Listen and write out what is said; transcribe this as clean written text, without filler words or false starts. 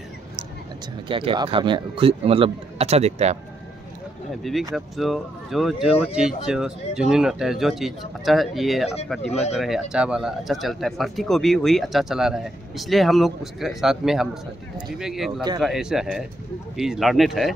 अच्छा, क्या क्या खामियां, मतलब अच्छा दिखता है आप? विवेक साहब जो चीज़ जेन्युइन होता है, जो चीज़ अच्छा, ये आपका दिमाग है, अच्छा वाला, अच्छा चलता है, पार्टी को भी वही अच्छा चला रहा है, इसलिए हम लोग उसके साथ में हम लोग साथ देते हैं। विवेक एक लड़का ऐसा है, he is learned है।